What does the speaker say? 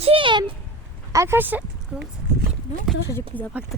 Kim? Arkadaşlar. Çocuk bize baktı.